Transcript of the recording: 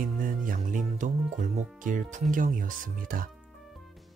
있는 양림동 골목길 풍경이었습니다.